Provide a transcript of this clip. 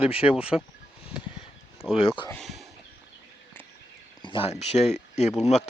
Bir şey bulsan o da yok. Yani bir şey bulmak.